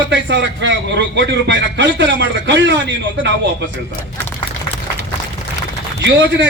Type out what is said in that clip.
25,000 ಕೋಟಿ ರೂಪಾಯಿನ ಕಳ್ತನ ಮಾಡಿದ ಕಳ್ಳ ನೀನು ಅಂತ ನಾವು ವಾಪಸ್ ಹೇಳ್ತಾರೆ. ಯೋಜನೆ.